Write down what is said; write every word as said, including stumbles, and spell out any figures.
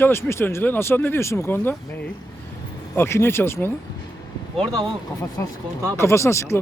Çalışmıştı önceden. Hasan, ne diyorsun bu konuda? Neyi? Akü niye çalışmadı? Orada o Kafasına sıktı. Kontağa Kafasına sıktı.